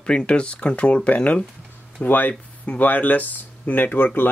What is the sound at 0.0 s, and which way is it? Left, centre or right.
Speech, left.